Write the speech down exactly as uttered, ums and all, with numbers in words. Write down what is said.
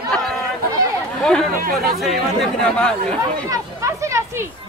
Vos no nos conocés, va a terminar mal. Va a ser así.